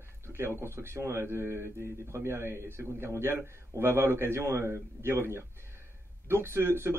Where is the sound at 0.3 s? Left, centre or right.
Right.